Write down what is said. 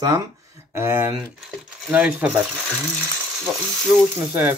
Sam. No i zobaczmy. Wyłóżmy sobie.